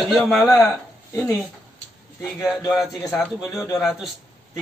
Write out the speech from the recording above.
Beliau malah ini 231, beliau 200.